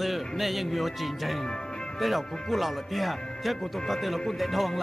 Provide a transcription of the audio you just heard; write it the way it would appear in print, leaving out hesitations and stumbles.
Nej yeej yuav tsis ntseeg. Tej zaum kuv kuj laus lawm tiag, thiab kuv tus ko tw los kuj ntev dhau lawm.